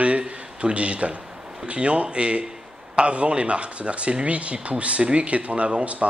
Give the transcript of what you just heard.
Tout le digital. Le client est avant les marques, c'est-à-dire que c'est lui qui pousse, c'est lui qui est en avance par